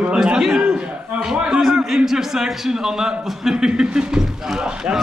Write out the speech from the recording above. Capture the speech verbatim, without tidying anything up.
There's an intersection on that blue.